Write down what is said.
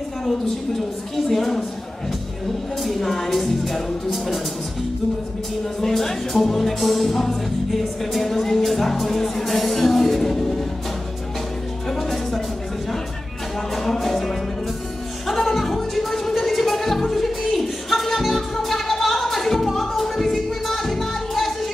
Garotos tipo de uns 15 anos. Eu nunca vi na área esses garotos brancos. Duas meninas loiras com boné cor de rosa, reescrevendo as linhas da conhecida história. Eu contei essa história pra vocês já? Ela acontece mais ou menos assim. Andando na rua de noite, muita gente branca já fugiu de mim. A minha ameaça não carrega bala, mas incomoda um bebezinho imaginário.